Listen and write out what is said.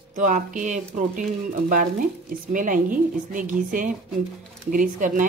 तो आपके protein bar में स्मेल आएंगी, इसलिए घी से ग्रीस करना है।